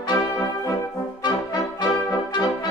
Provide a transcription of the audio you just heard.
(no speech)